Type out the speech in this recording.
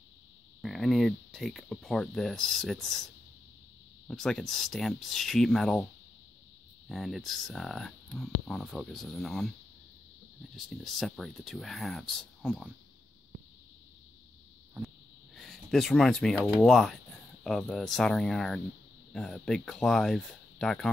I need to take apart this. It's looks like it's stamped sheet metal, and it's autofocus isn't on. I just need to separate the two halves. Hold on. This reminds me a lot of a soldering iron, BigClive.com.